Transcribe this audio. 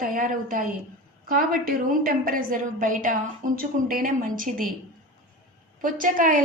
తయారవుతాయి. కాబట్టి room temperature బయట ఉంచుకుంటేనే మంచిది. పుచ్చకాయలు.